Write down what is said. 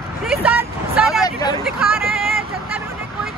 Please sir, sir attitude दिखा रहे हैं, जनता में उन्हें कोई।